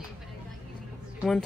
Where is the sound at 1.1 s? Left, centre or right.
Centre.